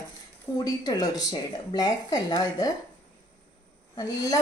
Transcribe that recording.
കൂടിയിട്ടുള്ള ഒരു shade, black അല്ല ഇത്, നല്ല.